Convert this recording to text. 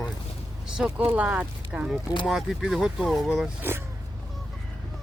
Шоколадка. Ну, кума, ти підготовилась.